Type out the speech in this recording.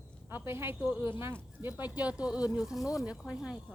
เอาไปให้ตัวอื่นมั่ง เดี๋ยวไปเจอตัวอื่นอยู่ทางนู้นเดี๋ยวค่อยให้เขา